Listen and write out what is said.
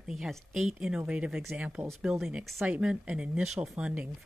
He has 8 innovative examples building excitement and initial funding.